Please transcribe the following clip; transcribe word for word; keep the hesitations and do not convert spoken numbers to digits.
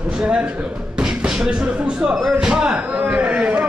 Wash your head. Finish with a full stop. Time.